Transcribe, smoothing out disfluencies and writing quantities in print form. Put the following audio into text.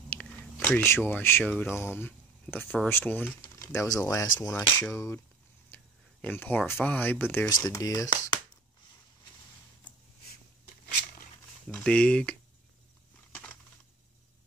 Pretty sure I showed the first one. That was the last one I showed in part 5, but there's the disc. Big.